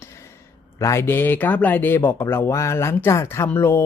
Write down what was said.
ราย day กราฟราย day บอกกับเราว่าหลังจากทำ low